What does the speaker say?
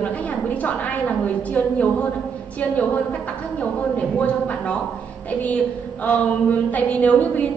Là khách hàng cứ đi chọn ai là người tri ân nhiều hơn, khách tặng khách nhiều hơn để mua cho các bạn đó. Tại vì nếu như.